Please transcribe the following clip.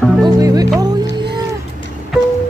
Oh, wait, wait. Oh, yeah.